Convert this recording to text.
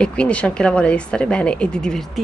E quindi c'è anche la voglia di stare bene e di divertirsi.